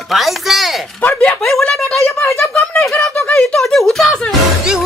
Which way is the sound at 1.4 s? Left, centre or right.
Centre.